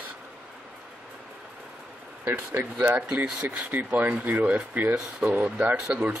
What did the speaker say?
It's exactly 60.0 FPS, so that's a good